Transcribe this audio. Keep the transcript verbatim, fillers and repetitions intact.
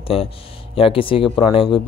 हैं या किसी के पुराने कोई।